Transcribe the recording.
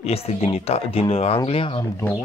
Este din Anglia, am două.